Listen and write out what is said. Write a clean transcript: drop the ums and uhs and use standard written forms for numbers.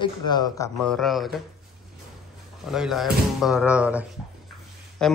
XR cả MR chứ. Ở đây là MR này.